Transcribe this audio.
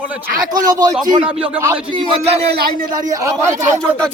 এখনো বলছি, তখন আমি ওকে বলেছি, কি বললে? আপনি এখানে লাইনে দাঁড়িয়ে আবার চোরটা।